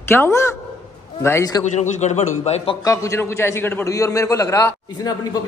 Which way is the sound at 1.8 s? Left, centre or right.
Left.